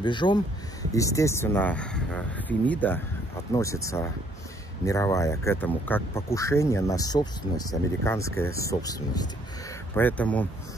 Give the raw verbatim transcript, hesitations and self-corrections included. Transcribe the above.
Рубежом. Естественно, Фемида относится мировая к этому как покушение на собственность, американской собственности. Поэтому